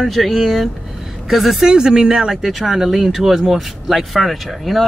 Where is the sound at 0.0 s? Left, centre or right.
Centre.